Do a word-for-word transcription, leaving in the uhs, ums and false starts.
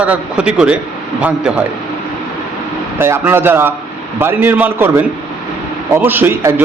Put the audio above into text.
টাকা ক্ষতি করে ভাঙতে হয়। তাই আপনারা যারা বাড়ি নির্মাণ করবেন, অবশ্যই একজন।